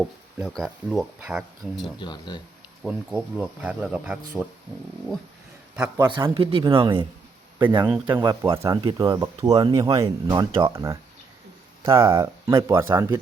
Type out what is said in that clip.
แล้วก็ลวกผัก สุดยอดเลย ป่นกบลวกผักแล้วก็ผักสด โอ้ย ผักปลอดสารพิษดิพี่น้องนี่ เป็นหยังจั่งว่าปลอดสารพิษ เพราะว่าบักถั่วมันมีฮอยหนอนเจาะนะ ถ้าไม่ปลอดสารพิษ